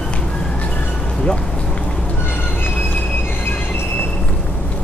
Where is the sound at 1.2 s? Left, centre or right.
Centre.